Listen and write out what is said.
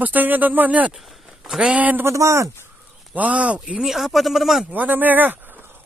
Bus teman-teman, lihat. Keren teman-teman. Wow, ini apa teman-teman? Warna merah.